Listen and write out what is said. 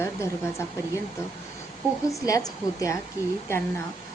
दरवाजापर्यंत पोहोचल्याच होत्या की त्यांना.